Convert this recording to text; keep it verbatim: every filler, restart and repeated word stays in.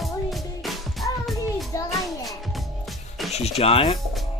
Oh, he's giant. She's giant?